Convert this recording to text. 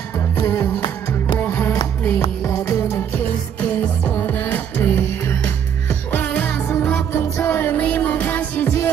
뭐하니 너도는 kiss kiss 원하니 월화수목금토일 미모 가시지.